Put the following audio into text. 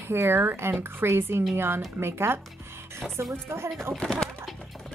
Hair and crazy neon makeup. So let's go ahead and open her up.